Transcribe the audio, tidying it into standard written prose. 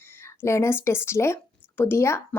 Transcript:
Learners ടെസ്റ്റിലെ പുതിയ.